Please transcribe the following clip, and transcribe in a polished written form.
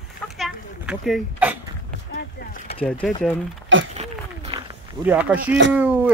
먹자. 오케이. 짜자잔. 우리 아까 CU.